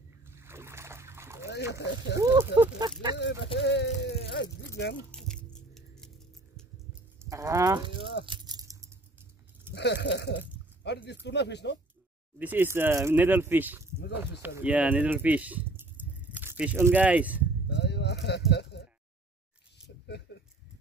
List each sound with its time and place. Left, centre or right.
0.4 s splash: centre
1.7 s speech: left
2.1 s speech: centre
3.5 s speech: left
5.1 s biting: centre
7.2 s speech: centre
8.0 s speech: left
8.3 s a sound: centre
9.8 s speech: left
10.8 s a sound: left
11.2 s speech: left
12.4 s speech: centre
17.6 s sheep: left